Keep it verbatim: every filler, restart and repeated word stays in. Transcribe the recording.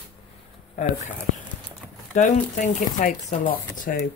Okay. Don't think it takes a lot to